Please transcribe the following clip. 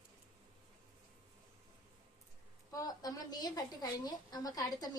അപ്പോൾ നമ്മൾ മീൻ പറ്റി കഴിഞ്ഞ് നമുക്ക് അടുത്ത മീൻ.